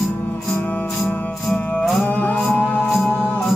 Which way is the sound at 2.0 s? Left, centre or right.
Left.